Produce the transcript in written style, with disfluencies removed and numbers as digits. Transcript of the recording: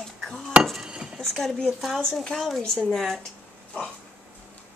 My God, there's got to be 1,000 calories in that. Oh.